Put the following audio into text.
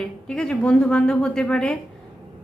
ঠিক আছে, বন্ধু বান্ধব হতে পারে।